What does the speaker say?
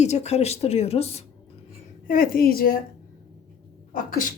İyice karıştırıyoruz. Evet, iyice akış.